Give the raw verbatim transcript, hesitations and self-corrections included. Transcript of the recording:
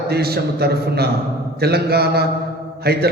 దేశము తరఫున తెలంగాణ హైదరాబాద్.